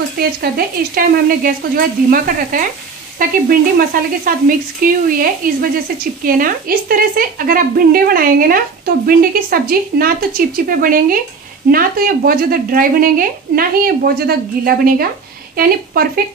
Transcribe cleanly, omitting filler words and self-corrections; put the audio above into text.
तेज कर दें। इस टाइम हमने गैस को जो है धीमा कर रखा है ताकि भिंडी मसाले के साथ मिक्स की हुई है, इस वजह से चिपके ना। इस तरह से अगर आप भिंडी बनाएंगे ना तो भिंडी की सब्जी ना तो चिपचिपे बनेंगे, ना तो ये बहुत ज़्यादा ड्राई बनेंगे, ना ही ये बहुत ज़्यादा गीला बनेगा, यानी परफेक्ट।